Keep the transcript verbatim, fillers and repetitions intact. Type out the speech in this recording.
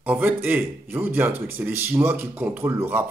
En fait, hey, je vais vous dire un truc, c'est les Chinois qui contrôlent le rap.